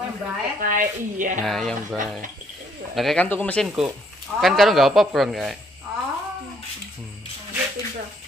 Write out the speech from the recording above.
Baik. Kayak iya. Nah, yang baik. Nah, kayak kan tuku mesinku. Kan karo nggak popcorn kayak. Oh. Iya, pinter.